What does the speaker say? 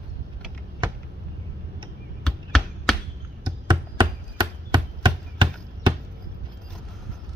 (no speech)